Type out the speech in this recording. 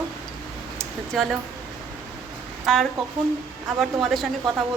তো চলো, আর কখন আবার তোমাদের সঙ্গে কথা বল।